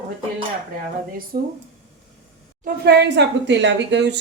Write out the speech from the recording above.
હવે તેલને આપણે આવવા દઈશું. તો ફ્રેન્ડ્સ, આપણું તેલ આવી ગયું.